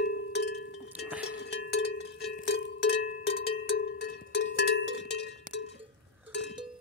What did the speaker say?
(no speech)